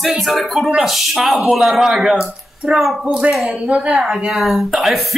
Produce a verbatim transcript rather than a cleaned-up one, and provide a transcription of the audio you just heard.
Zenzero con una sciabola, raga. Troppo bello, raga. No, è